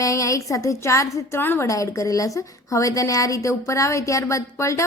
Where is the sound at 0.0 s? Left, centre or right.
Left.